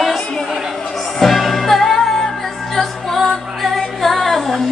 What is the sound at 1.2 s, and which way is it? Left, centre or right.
Music, centre.